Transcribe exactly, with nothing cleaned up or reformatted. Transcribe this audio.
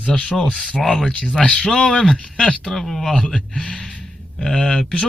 За що, сволочі, за що ви мене штрафували? Е, пішов.